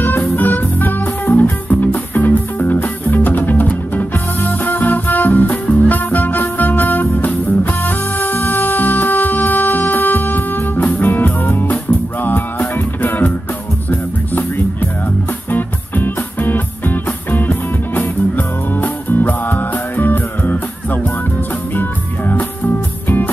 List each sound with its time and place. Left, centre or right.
0.0 s music: left